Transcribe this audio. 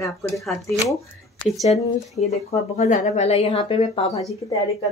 मैं आपको दिखाती हूँ किचन। ये देखो, अब बहुत ज़्यादा पहला यहाँ पे मैं पाव भाजी की तैयारी कर।